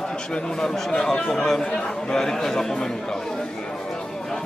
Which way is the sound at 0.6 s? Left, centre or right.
Centre.